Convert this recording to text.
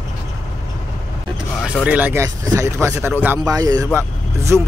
Oh, sorry lah guys, saya terpaksa taruh gambar je sebab zoom.